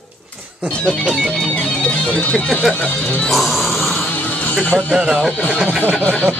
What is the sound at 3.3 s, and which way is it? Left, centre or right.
Grunt, centre.